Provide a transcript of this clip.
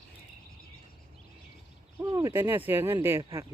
โอ้ยแต่เนี่ยเสียเงินเด้ผัก